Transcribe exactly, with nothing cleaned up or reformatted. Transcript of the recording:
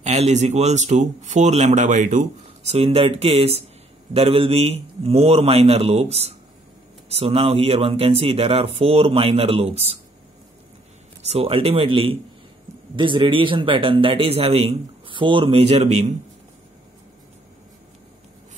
L is equals to four lambda by two. So in that case there will be more minor lobes. So now here one can see there are four minor lobes. So ultimately this radiation pattern that is having four major beam,